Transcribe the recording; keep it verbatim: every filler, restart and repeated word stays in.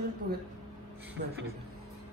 มันเปิด มันเปิด.